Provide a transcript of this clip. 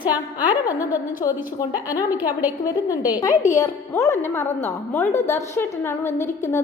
ആരെ വന്നതെന്ന് ചോദിച്ചുകൊണ്ട് അനാമിക അവിടേക്ക് വരുന്നുണ്ട്. ഹായ് ഡിയർ, മോൾ എന്നെ മറന്നോ? മോളുടെ ദർശേട്ടനാണ് വന്നിരിക്കുന്നത്.